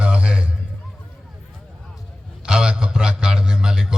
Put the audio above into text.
હે. આવા કપરા કાળની માલિકો.